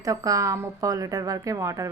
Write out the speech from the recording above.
ఒక 30 లీటర్ వరకే వాటర్.